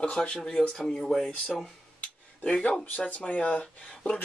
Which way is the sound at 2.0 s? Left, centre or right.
Left.